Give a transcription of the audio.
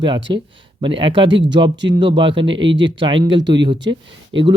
আছে, মানে একাধিক জব চিহ্ন বা এখানে এই যে ট্রায়াঙ্গেল তৈরি হচ্ছে, এগুলো।